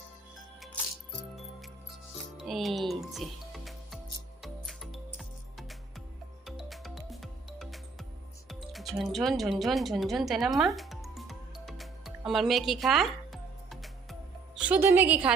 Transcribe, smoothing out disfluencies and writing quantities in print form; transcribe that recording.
এই যে ঝনঝন ঝনঝন ঝনঝন, তাই না মা? আমার মেয়ে কি খায়? শুধু ম্যাগি খায়।